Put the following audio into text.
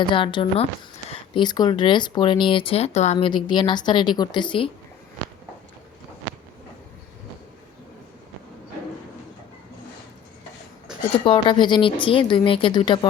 যাওয়ার জন্য। School dress পরে নিয়েছে। তো আমি ওদিক দিয়ে নাস্তা রেডি করতেছি। তো পরোটা ভেজে নিচ্ছি, দুই মেয়েকে দুইটা।